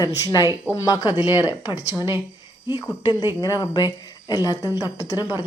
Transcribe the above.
ടെൻഷനായി. ഉമ്മാക്ക് അതിലേറെ. പഠിച്ചോനെ, ഈ കുട്ടി എന്താ ഇങ്ങനെ റബ്ബേ, എല്ലാത്തിനും തട്ടുത്തരം പറഞ്ഞു.